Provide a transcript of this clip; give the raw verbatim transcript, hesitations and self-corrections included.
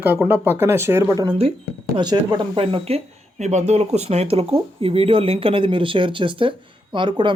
కాకుండా పక్కనే share button ఉంది. ఆ షేర్ బటన్ పైన నొక్కి మీ బంధువులకు, స్నేహితులకు ఈ వీడియో లింక్ అనేది మీరు షేర్ చేస్తే వారు కూడా.